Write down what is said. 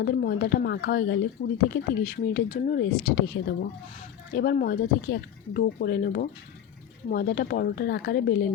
আমাদের ময়দাটা মাখা হয়ে গেলে 20 থেকে 30 মিনিটের জন্য রেস্টে রেখে দেবো। এবার ময়দা থেকে এক ডো করে নেব। ময়দাটা পরোটার আকারে বেলে।